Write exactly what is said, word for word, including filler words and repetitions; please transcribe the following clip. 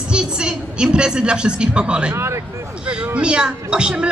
Uczestnicy imprezy dla wszystkich pokoleń. Mija osiem.